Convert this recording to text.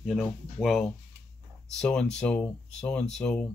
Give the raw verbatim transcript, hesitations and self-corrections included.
You know, well, so-and-so, so-and-so.